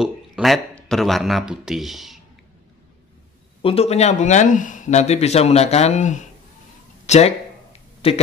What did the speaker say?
LED berwarna putih. Untuk penyambungan nanti bisa menggunakan jack 3.